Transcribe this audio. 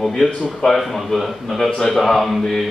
Mobil zugreifen und wir eine Webseite haben, die